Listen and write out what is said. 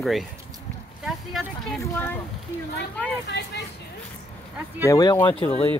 That's the other kid one. Do you like it? That's the Yeah, we don't want you to leave.